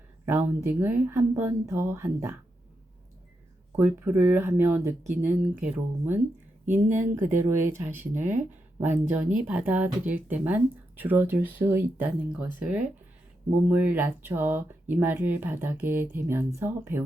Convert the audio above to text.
라운딩을 한 번 더 한다. 골프를 하며 느끼는 괴로움은 있는 그대로의 자신을 완전히 받아들일 때만 줄어들 수 있다는 것을 몸을 낮춰 이마를 바닥에 대면서 배운다.